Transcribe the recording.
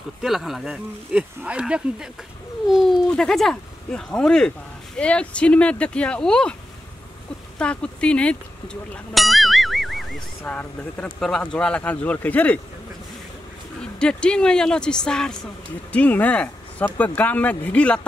कुत्ते लखन लागे। ए आई देख देख ऊ देखा जा। ए हां रे, एक छिन में देखिया ऊ कुत्ता कुत्ती नहीं जोर लागल। अरे सार देखे केना परवा जोड़ा लखन जोर खै छै रे। डेटिंग में आलो छी सार सब। डेटिंग में सबके गाम में घिघी लत्ता।